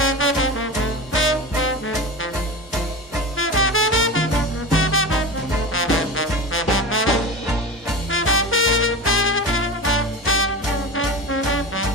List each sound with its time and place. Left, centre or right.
0.0 s music: left
3.3 s music: left
4.7 s swing music: left
8.1 s swing music: left
11.0 s music: left